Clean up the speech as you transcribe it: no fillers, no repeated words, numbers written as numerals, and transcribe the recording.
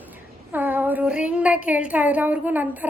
ಅವರು ರಿಂಗ್ನ ಕೇಳ್ತಾಯಿದ್ರು. ಅವ್ರಿಗೂ ನಂತರ.